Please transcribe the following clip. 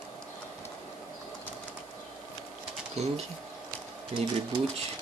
Ping, LibreBoot.